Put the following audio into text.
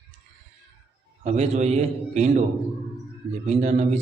હવે જોઈએ ભીંડો, જે ભીંડાના.